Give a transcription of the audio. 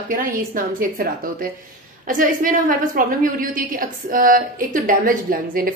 आपके ना ये इस नाम से अक्सर आता होता है। अच्छा, इसमें ना हमारे पास प्रॉब्लम ये हो रही होती है कि एक तो डैमेज लंग्स है।